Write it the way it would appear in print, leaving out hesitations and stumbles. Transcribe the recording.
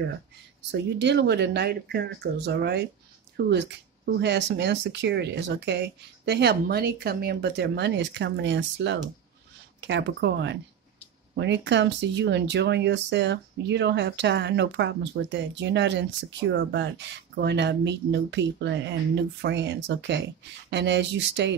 So you're dealing with a Knight of Pentacles, all right, who has some insecurities, okay? They have money come in, but their money is coming in slow. Capricorn, when it comes to you enjoying yourself, you don't have time, no problems with that. You're not insecure about going out meeting new people and new friends, okay? And as you stated,